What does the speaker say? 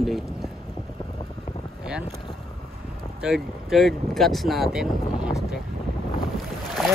Bait. Ayan. Third cuts natin, mga master.